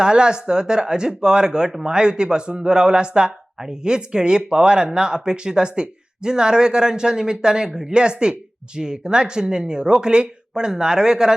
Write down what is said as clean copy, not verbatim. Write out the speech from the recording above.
झालं असतं तर अजित पवार गट महायुतीपासून दुरावला असता आणि हीच खेळी पवारांना अपेक्षित असती, जी नार्वेकरांच्या निमित्ताने घडली असती, जी एकनाथ शिंदेंनी रोखली. पण नार्वेकरांनी.